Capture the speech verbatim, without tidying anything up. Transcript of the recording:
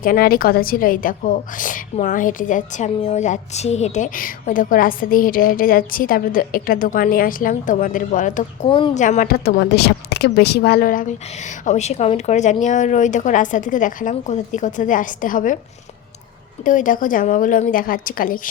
কেনারই কথা ছিল। এই দেখো মা হেঁটে যাচ্ছে, আমিও যাচ্ছি হেঁটে। ওই দেখো রাস্তা দিয়ে হেঁটে হেঁটে যাচ্ছি। তারপর একটা দোকানে আসলাম। তোমাদের বলো তো কোন জামাটা তোমাদের সব থেকে বেশি ভালো লাগলো, অবশ্যই কমেন্ট করে জানিও। আর ওই দেখো রাস্তা থেকে দেখালাম কোথা থেকে কোথা দিয়ে আসতে হবে। তো ওই দেখো জামাগুলো আমি দেখাচ্ছি কালেকশন।